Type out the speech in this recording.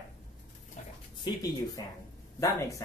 Okay, CPU fan. That makes sense.